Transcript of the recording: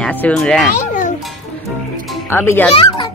Nhả xương ra. Bây giờ.